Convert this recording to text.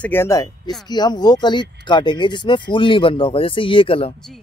गेंदा है, इसकी हम वो कली काटेंगे जिसमें फूल नहीं बन रहा होगा, जैसे ये कलम।